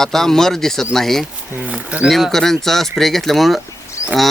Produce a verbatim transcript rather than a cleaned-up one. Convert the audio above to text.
आता मर दिसत नाही. हम्म, तर निमकरणचा स्प्रे घेतल्यामुळं.